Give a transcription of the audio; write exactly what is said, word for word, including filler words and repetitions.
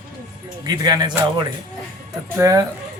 गीत गाण्याचं आवड आहे, तर त्या.